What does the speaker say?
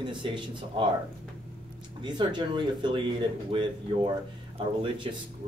Organizations are. These are generally affiliated with your religious